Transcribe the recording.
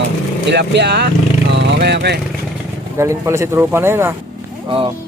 Tilapia ah. Oh, okay. Galing pala si tropa na yun ah. Oh.